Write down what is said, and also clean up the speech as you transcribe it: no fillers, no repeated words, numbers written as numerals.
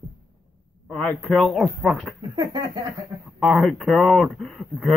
I killed. Oh, fuck. I killed.